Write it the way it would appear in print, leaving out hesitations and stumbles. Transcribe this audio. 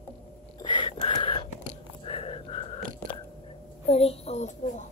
Ready? I want to.